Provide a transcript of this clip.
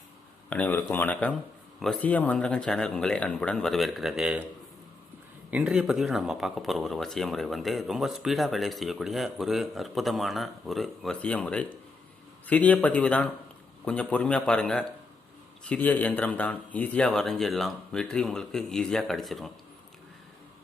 அனைவருக்கும் வணக்கம். வசிய மந்திரங்கள் சேனல் உங்களை அன்புடன் வரவேற்கிறது. இன்றைய பதிவில் நம்ம பார்க்க போகிற ஒரு வசிய முறை ரொம்ப ஸ்பீடாக வேலை செய்யக்கூடிய ஒரு அற்புதமான ஒரு வசிய முறை. சிறிய பதிவு தான், கொஞ்சம் பொறுமையாக பாருங்கள். சிறிய இயந்திரம் தான், ஈஸியாக வரைஞ்சிடலாம். வெற்றி உங்களுக்கு ஈஸியாக கிடச்சிடும்.